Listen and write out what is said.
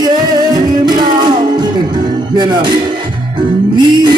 Yeah, Lord. Then me.